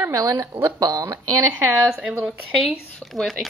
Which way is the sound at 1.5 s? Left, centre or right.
Right.